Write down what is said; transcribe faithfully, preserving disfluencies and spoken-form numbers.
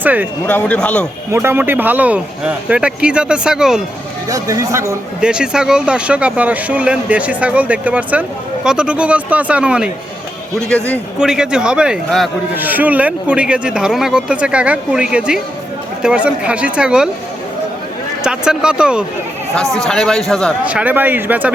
আছে? মোটামুটি ভালো। মোটামুটি ভালো। হ্যাঁ। তো এটা কি জাতের ছাগল? এটা দেশি ছাগল। দেশি ছাগল। দর্শক আপনারা শুনলেন, দেশি ছাগল দেখতে পাচ্ছেন। কতটুকু গোস্ত আছে আনুমানিক? কুড়ি কেজি। কুড়ি কেজি হবে? হ্যাঁ, কুড়ি কেজি। শুনলেন, কুড়ি কেজি ধারণা করতেছে কাকা, কুড়ি কেজি। দেখতে পাচ্ছেন খাসি ছাগল। চাচ্ছেন কত? চাচ্ছি সাড়ে বাইশ হাজার। সাড়ে বাইশ। বেচা।